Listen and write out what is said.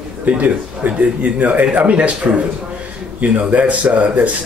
They do. You know, and I mean, that's proven. You know, that's